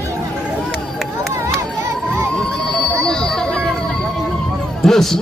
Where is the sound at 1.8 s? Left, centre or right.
Right.